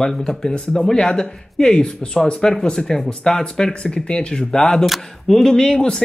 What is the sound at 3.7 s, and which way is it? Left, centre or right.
Speech, left.